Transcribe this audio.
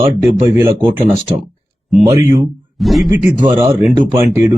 70,000 కోట్ల నష్టం మరియు డీబీటీ ద్వారా 2.7.